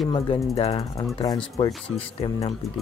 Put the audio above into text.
Maganda ang transport system ng Pilipinas.